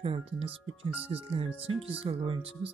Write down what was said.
Geldiniz. Bugün sizler için güzel oyuncumuz.